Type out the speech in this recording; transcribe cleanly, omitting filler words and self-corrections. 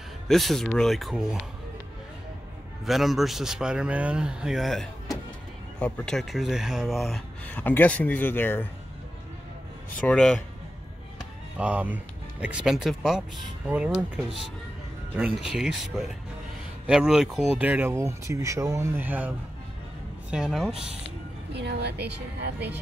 This is really cool. Venom versus Spider-Man. They got pop protectors. They have, I'm guessing these are their sort of expensive pops or whatever, because they're in the case, but they have really cool Daredevil TV show one. They have Thanos. You know what they should have? They